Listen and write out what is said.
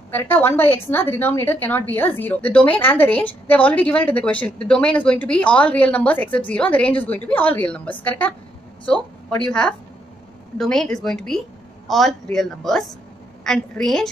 Correct? 1 by x na, the denominator cannot be a 0. The domain and the range, they have already given it in the question. The domain is going to be all real numbers except 0 and the range is going to be all real numbers. Correct? So what do you have? Domain is going to be all real numbers and range.